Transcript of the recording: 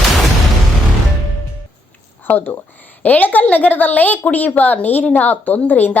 ಹೌದು, ಇಳಕಲ್ ನಗರದಲ್ಲೇ ಕುಡಿಯುವ ನೀರಿನ ತೊಂದರೆಯಿಂದ.